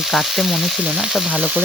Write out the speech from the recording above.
কাটতে মনে ছিল না, তো ভালো করে।